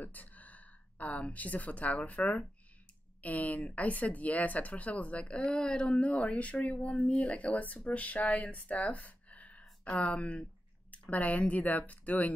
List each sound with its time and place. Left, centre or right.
0.0 s speech: left